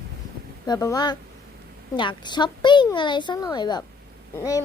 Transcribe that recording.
แบบว่า อยากช้อปปิ้งอะไรสักหน่อยแบบใน